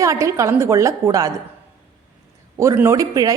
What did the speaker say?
விளையாட்டில் கலந்து கொள்ளக்கூடாது. ஒரு நொடிப்பிழை.